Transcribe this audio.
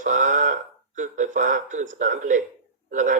ฟ้าคลื่นไฟฟ้าคลื่นสนามแม่เหล็กพลังงาน